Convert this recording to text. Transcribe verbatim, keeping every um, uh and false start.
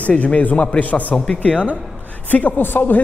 Seis meses uma prestação pequena, fica com saldo.